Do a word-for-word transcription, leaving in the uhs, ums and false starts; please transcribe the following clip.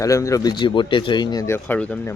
ચાલો મિત્રો, બીજી બોટે જઈને દેખાડું તમને.